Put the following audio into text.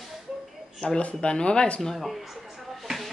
La velocidad nueva es nueva.